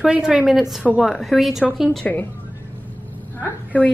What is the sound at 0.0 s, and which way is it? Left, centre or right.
A woman's voice, centre.